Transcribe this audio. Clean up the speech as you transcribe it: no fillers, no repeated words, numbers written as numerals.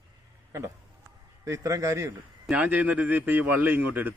കണ്ടോ, ഇത് ഇത്രയും കാര്യമുള്ളൂ. ഞാൻ ചെയ്യുന്ന രീതി ഇപ്പോൾ ഈ വള്ളി ഇങ്ങോട്ട് എടുത്ത്.